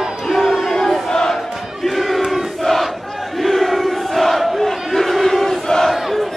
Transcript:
You suck! You suck! You suck! You suck!